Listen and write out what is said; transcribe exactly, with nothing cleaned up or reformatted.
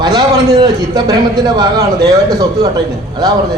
അതാ പറഞ്ഞത്, ചിത്തഭ്രമത്തിന്റെ ഭാഗമാണ് ദേവന്റെ സ്വത്ത് കട്ടതിന്. അതാ പറഞ്ഞത്.